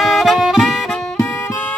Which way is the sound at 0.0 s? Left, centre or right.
Centre.